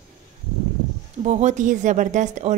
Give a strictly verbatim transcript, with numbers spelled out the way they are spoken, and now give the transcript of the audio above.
बहुत ही ज़बरदस्त और।